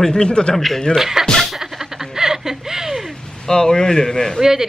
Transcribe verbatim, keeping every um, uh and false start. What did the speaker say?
ミントちゃんみたいに言うなよ。あ、泳いでるね。泳いでる。